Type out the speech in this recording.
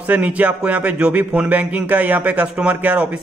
सबसे नीचे आपको यहाँ पे जो भी फोन बैंकिंग का यहाँ पे customer care office.